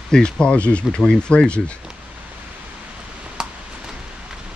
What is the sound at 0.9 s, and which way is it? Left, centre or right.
Speech, left.